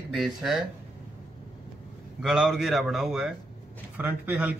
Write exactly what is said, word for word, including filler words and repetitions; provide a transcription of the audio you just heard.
Base है, गला और घेरा बना हुआ है, फ्रंट पे हल्की।